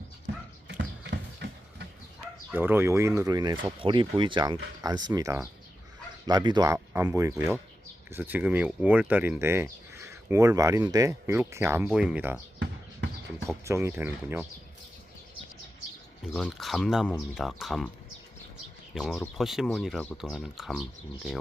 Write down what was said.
여러 요인으로 인해서 벌이 보이지 않습니다. 나비도 안 보이고요. 그래서 지금이 5월달인데 5월 말인데 이렇게 안 보입니다. 좀 걱정이 되는군요. 이건 감나무입니다. 감. 영어로 퍼시몬이라고도 하는 감인데요.